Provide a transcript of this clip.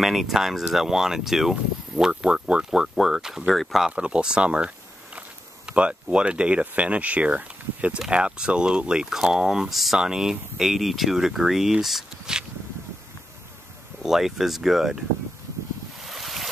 Many times as I wanted to. Work, work, work, work, work. Very profitable summer. But what a day to finish here. It's absolutely calm, sunny, 82 degrees. Life is good.